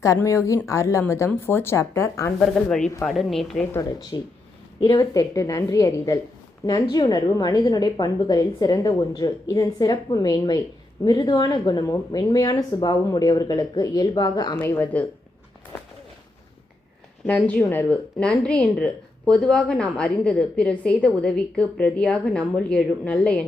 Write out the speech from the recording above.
கர்மயோகியின் அருளமுதம் 4th chapter அன்பர்கள் வழிபாடு நேற்றைய தொடர்ச்சி. 28. நன்றி அறிதல். நன்றியுணர்வு மனிதனுடைய பண்புகளில் சிறந்த ஒன்று. இதன் சிறப்பு மேன்மை. மிருதுவான குணமும் மென்மையான சுபாவமும் உடையவர்களுக்கு இயல்பாக அமைவது நன்றியுணர்வு. நன்றி என்று பொதுவாக நாம் அறிந்தது பிறர் செய்த உதவிக்கு பிரதியாக நம்முள் எழும் நல்ல எண்ணம்.